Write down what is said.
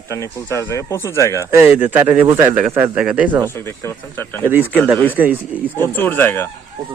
চারটা নিপুল চার জায়গায়, প্রচুর জায়গা। এই যে চারটা নিপুল চার জায়গা, চার জায়গা দেখছো? দর্শক দেখতে পাচ্ছেন চারটা এই স্কেল দেখো, স্কেল। প্রচুর জায়গা।